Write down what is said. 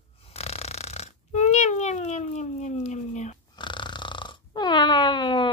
Nyam, nyam, nyam, nyam, nyam, nyam, nyam.